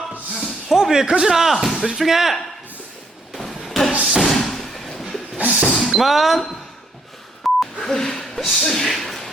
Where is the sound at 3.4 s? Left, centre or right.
Centre.